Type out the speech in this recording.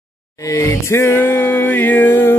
To you.